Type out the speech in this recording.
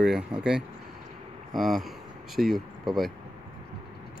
Okay, see you. Bye bye.